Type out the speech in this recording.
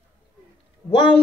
One.